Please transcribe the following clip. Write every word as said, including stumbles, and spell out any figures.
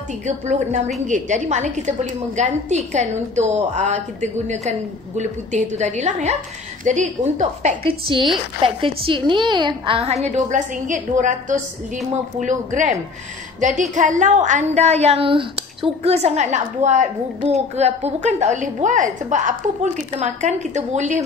tiga puluh enam ringgit. Jadi maknanya kita boleh menggantikan untuk uh, kita gunakan gula putih tu tadilah ya. Jadi untuk pack kecil, pack kecil ni uh, hanya dua belas ringgit dua ratus lima puluh gram. Jadi kalau anda yang suka sangat nak buat bubur ke apa, bukan tak boleh buat. Sebab apa pun kita makan, kita boleh.